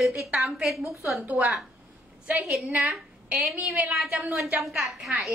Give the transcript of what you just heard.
รือติดตาม Facebook ส่วนตัว จะเห็นนะ เอมีเวลาจำนวนจำกัดค่ะ